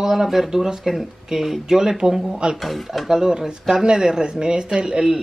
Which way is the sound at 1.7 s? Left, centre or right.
Centre.